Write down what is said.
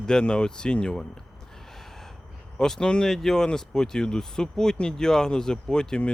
Йде на оцінювання. Основний діагноз, потім йдуть супутні діагнози, потім.